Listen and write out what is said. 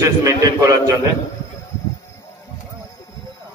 Maintain করার জন্য।